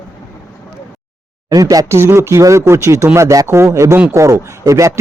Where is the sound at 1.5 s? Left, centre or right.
Right.